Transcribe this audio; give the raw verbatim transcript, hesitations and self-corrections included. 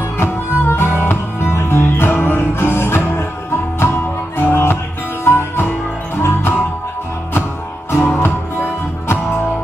They understand.